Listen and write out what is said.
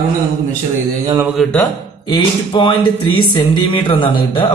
നമുക്ക് മെഷർ ചെയ്ത് കഴിഞ്ഞാൽ നമുക്ക് കിട്ടുക 8.3 സെന്റിമീറ്റർ എന്നാണ് കിട്ടുക.